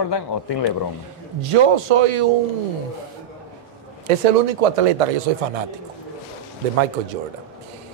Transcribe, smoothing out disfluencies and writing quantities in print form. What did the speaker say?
Jordan o Team LeBron? Yo soy un... Es el único atleta que yo soy fanático de Michael Jordan.